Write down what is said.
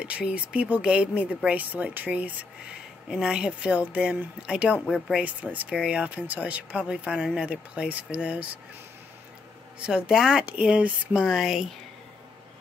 Trees. People gave me the bracelet trees, and I have filled them. I don't wear bracelets very often, so I should probably find another place for those. So that is my